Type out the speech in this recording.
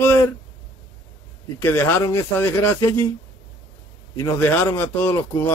Poder y que dejaron esa desgracia allí y nos dejaron a todos los cubanos.